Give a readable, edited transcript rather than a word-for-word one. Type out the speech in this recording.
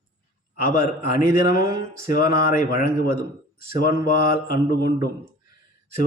அவர் அனிதினமும் சிவனாரை வழங்குவதும் சிவன்பால் அன்பு கொண்டும்.